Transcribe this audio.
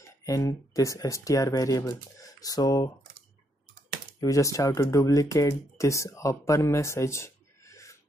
in this str variable. So you just have to duplicate this upper message.